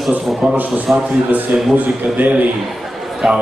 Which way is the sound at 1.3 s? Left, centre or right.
Right.